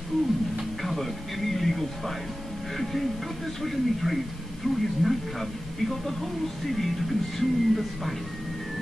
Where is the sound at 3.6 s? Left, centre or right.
Centre.